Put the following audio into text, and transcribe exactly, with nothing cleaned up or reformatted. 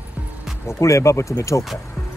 Kwa kule ambapo tumetoka.